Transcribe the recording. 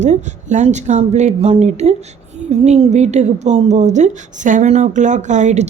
Lunch complete பண்ணிவிட்டு evening வீட்டுக்கு போகும்போது 7 ஓ கிளாக் ஆகிடுச்சு.